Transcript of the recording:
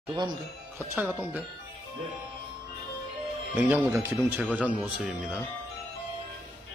들어가면 돼. 차에 갔다 오면 돼. 네. 냉장고장 기둥 제거 전 모습입니다.